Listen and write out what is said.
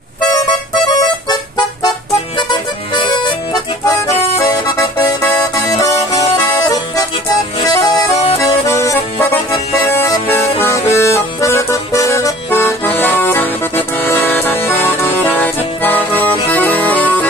(no speech)